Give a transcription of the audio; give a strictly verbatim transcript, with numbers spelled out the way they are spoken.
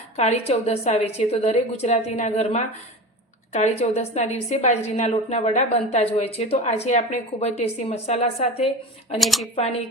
કાળી ચૌદસ આવે છે, તો દરેક ગુજરાતીના ઘરમાં કાળી ચૌદસના દિવસે બાજરીના લોટના વડા બનતા જ હોય છે. તો આજે આપણે ખૂબ જ ટેસ્ટી મસાલા સાથે અને ટીપવાની.